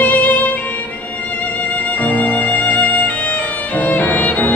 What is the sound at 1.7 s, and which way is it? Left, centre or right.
Music, left.